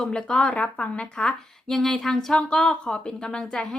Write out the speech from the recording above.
มและก็รับฟังนะคะ ยังไงทางช่องก็ขอเป็นกำลังใจให้